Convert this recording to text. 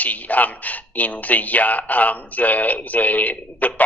In the